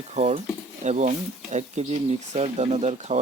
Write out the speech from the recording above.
খড় এবং 1 KG mixer দানাদার খাবার।